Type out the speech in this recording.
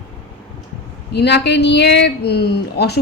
ইনাকে নিয়ে।